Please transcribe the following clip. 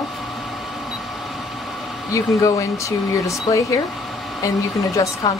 You can go into your display here and you can adjust